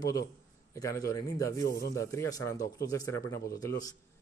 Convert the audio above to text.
Έκανε το 92-83, 48 δεύτερα πριν από το τέλος.